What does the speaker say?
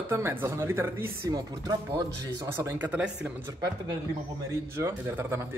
8:30, sono in ritardissimo, purtroppo oggi sono stato in catalessi la maggior parte del primo pomeriggio ed era tarda mattina.